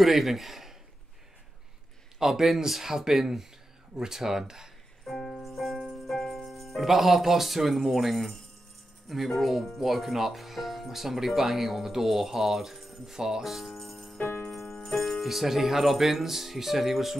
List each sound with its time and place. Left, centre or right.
0.0 s speech: centre
2.1 s speech: centre
5.0 s music: centre
9.1 s speech: centre
14.5 s music: centre
14.8 s speech: centre